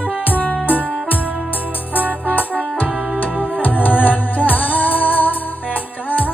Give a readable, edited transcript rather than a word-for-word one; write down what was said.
แฟนจ้า แฟนจ้า